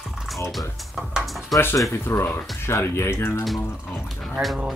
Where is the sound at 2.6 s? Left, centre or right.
Left.